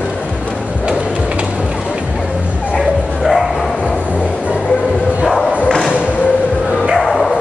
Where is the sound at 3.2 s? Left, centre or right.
Centre.